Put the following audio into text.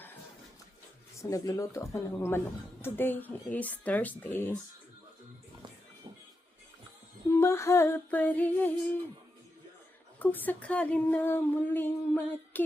So, nagluluto ako ng manok. Today is Thursday. Mahal pa rin kung sakali na muling makita.